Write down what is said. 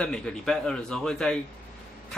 在每个礼拜二的时候会在。